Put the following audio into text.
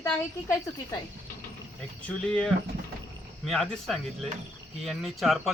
आहे की काय चुकीचं आहे? ॲक्च्युली मी आधीच सांगितले की यांनी 4-5.